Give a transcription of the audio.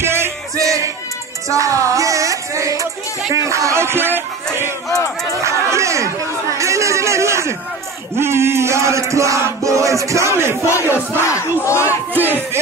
Tick tock. Yeah. Okay. Yeah. Hey, listen, listen, listen. We are the Clock Boys coming for your spot. Fifth.